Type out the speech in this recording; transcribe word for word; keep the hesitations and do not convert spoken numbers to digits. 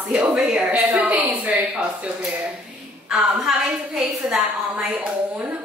Over here. So, Everything is very costly over here. Um, having to pay for that on my own.